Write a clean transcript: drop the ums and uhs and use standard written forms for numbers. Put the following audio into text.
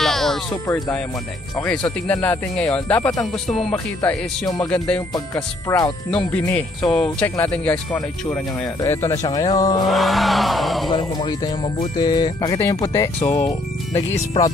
Or Super Diamond X. Okay, so tignan natin ngayon. Dapat ang gusto mong makita is yung maganda yung pagka-sprout nung binhi. So, check natin guys kung ano itsura niya ngayon. So, eto na siya ngayon. Hindi ko alam kung makita niyo mabuti. Makita niyo yung puti. So, nag-i-sprout.